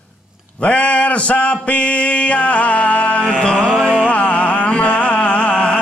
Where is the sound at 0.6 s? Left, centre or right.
Left.